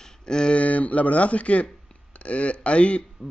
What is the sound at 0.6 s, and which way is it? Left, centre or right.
Speech, left.